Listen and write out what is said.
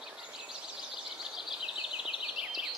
(no speech)